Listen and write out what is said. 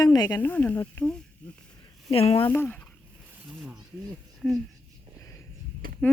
ทางใดกันเนาะน่ะรถตู้ เลี้ยงงัวบ่ น้องหมาพี่ อืม